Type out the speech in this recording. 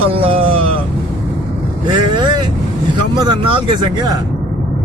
Allah. Yıkanmadan ne al gezen ya?